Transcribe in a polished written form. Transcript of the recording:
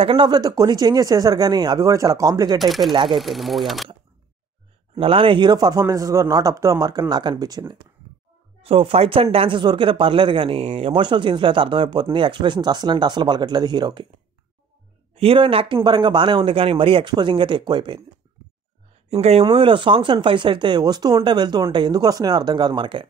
Second హాఫ్లో అయితే కొన్ని చేంజెస్ చేశారు కానీ అవి కూడా చాలా కాంప్లికేట్ అయిపోయి ల్యాగ్ అయిపోయింది మూవీ అంతా. అండ్ అలానే హీరో పర్ఫార్మెన్సెస్ కూడా not up to mark అని నాకు అనిపించింది. So fights and dances వరకు అయితే పర్లేదు కానీ ఎమోషనల్ సీన్స్లో అయితే అర్థమైపోతుంది ఎక్స్ప్రెషన్స్ అస్సలు అంటే అస్సలు పలకట్లేదు హీరోకి. హీరోయిన్ యాక్టింగ్ పరంగా బాగానే ఉంది కానీ మరీ ఎక్స్పోజింగ్ అయితే ఎక్కువైపోయింది. ఇంకా ఈ మూవీలో songs and fights అయితే వస్తూ ఉంటాయి వెళ్తూ ఉంటాయి, ఎందుకు వస్తున్నాయో అర్థం కాదు మనకే.